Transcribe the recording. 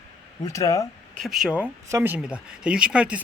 울트라 캡숑 서밋입니다. 자, 68.